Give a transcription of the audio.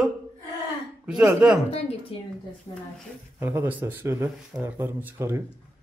Güzel değil mi? Buradan getiriyorum resmen artık. Arkadaşlar şöyle ayaklarımı çıkarıyorum.